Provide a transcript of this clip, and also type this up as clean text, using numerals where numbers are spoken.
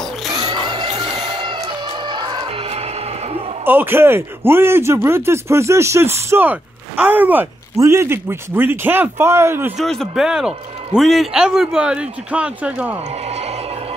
Okay, we need to bring this position, sir. Everybody, we can't fire this during the battle. We need everybody to contact on.